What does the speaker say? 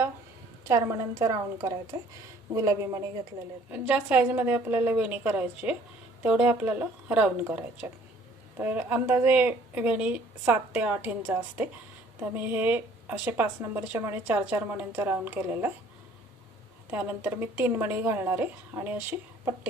4 मण्यांचा round करायचा आहे. गुलाबी मणी घेतलेले आहेत. ज्या साईजमध्ये आपल्याला वेणी करायची आहे तेवढे आपल्याला राऊंड करायचे आहेत. तर अंदाजे वेणी 7 ते 8 इंच असते. तर मी हे असे 5 नंबरचे मणी 4-4 मण्यांचा राऊंड केलेला आहे. त्यानंतर मी 3 मणी घालणार आहे आणि अशी पट्टी.